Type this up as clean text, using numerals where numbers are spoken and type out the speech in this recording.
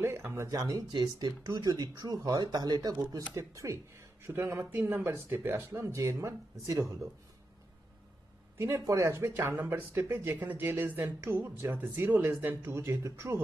আমরা জানি যে স্টেপ 2 যদি ট্রু হয়, তাহলে এটা go to step 3। সুতরাং আমরা 3 নাম্বার স্টেপে আসলাম, জে এর মান 0 হলো। তিনের পরে আসবে 4 নাম্বার স্টেপে, যেখানে J less than 2, 0 less than 2 যেহেতু ট্রু।